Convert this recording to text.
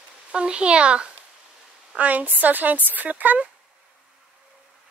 Und hier eins. Soll ich eins pflücken?